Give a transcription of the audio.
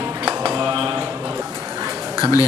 Khamli.